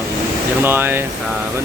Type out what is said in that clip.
อย่างน้อยมัน